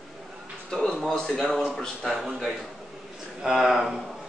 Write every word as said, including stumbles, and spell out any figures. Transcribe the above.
De todos modos, se gana buen porcentaje, buen gallo. Um,